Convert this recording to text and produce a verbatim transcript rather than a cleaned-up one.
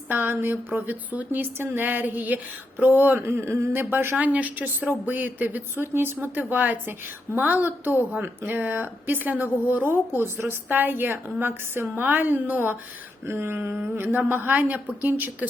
Стани, про відсутність енергії, про небажання щось робити, відсутність мотивації. Мало того, після Нового року зростає максимально намагання покінчити.